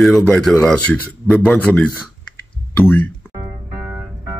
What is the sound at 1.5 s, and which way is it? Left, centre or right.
Speech, left.